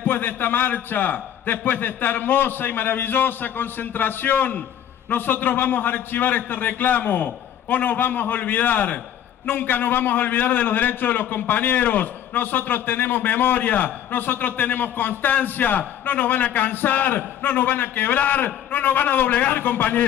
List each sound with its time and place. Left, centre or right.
0.0 s a man's voice: left